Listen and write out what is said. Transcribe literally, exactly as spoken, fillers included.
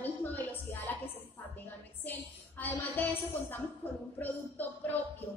Misma velocidad a la que se expande Gano Excel. Además de eso, contamos con un producto propio.